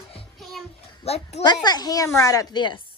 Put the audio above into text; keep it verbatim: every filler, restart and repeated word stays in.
Ham. Let's, Let's let Ham write up this.